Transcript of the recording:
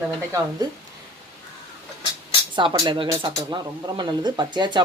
வெண்டைக்காய் வந்து சாப்பாட்டில் வகையில் சாப்பிட்றலாம், ரொம்ப ரொம்ப நல்லது. பச்சையாக.